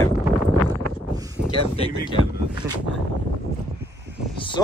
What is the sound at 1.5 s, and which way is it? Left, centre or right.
Speech, centre.